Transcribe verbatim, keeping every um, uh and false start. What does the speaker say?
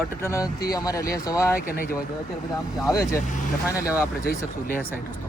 અટલ ટનલથી અમારે લેહ જવાય કે નહીં જવાય? તો અત્યારે બધા આમથી આવે છે, એટલે ફાઇનલી હવે આપણે જઈ શકશું લેહ સાઈડ રસ્તો.